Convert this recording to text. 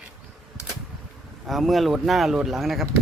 เมื่อโหลดหน้าโหลดหลังนะครับ